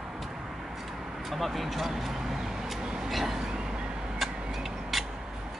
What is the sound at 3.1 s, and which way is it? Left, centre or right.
Vehicle, centre.